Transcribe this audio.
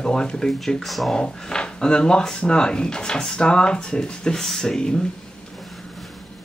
Like a big jigsaw. And then last night I started this seam.